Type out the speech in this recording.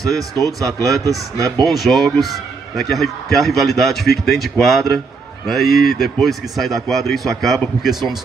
Vocês, todos os atletas, né, bons jogos, né, que a rivalidade fique dentro de quadra, né, e depois que sai da quadra isso acaba, porque somos